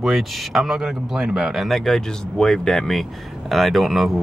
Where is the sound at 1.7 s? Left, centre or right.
Centre.